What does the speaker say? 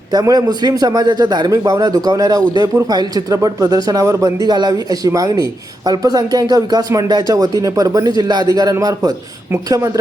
त्यामुळे मुस्लिम समाजाच्या धार्मिक भावना दुखावणाऱ्या उदयपूर फाईल चित्रपट प्रदर्शनावर बंदी घालावी, अशी मागणी अल्पसंख्याक विकास मंडळाच्या वतीने परभणी जिल्हा अधिकाऱ्यांमार्फत मुख्यमंत्री.